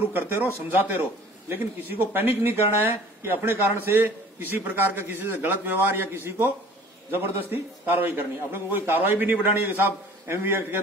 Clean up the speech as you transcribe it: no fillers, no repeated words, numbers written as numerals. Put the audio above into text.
करते रहो, समझाते रहो, लेकिन किसी को पैनिक नहीं करना है कि अपने कारण से किसी प्रकार का किसी से गलत व्यवहार या किसी को जबरदस्ती कार्रवाई करनी है। अपने को कोई कार्रवाई भी नहीं बढ़ानी है कि साहब एमवी एक्ट के।